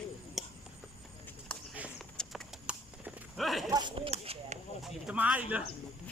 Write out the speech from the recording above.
เฮ้ย จะมาอีกเลย